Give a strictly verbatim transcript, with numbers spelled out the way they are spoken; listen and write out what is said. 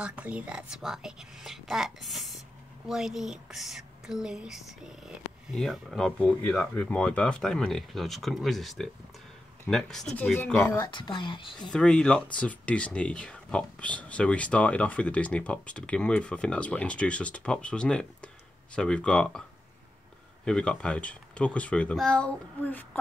Sparkly, that's why. That's why the exclusive. Yep, and I bought you that with my birthday money because I just couldn't resist it. Next, we've You didn't got know what to buy, actually. Three lots of Disney Pops. So we started off with the Disney Pops to begin with. I think that's what introduced us to Pops, wasn't it? So we've got, who we got, Paige? Talk us through them. Well, we've got